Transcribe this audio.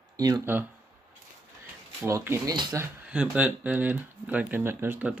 Ilta vlogi, missä höpöttelen kaiken näköistä.